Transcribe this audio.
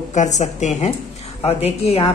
कर सकते हैं। और देखिए यहाँ।